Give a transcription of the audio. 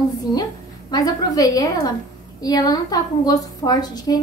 Mas eu provei ela e ela não tá com gosto forte de queimado.